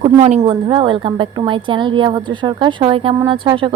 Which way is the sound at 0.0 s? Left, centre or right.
Right.